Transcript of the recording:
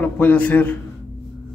Lo puede hacer.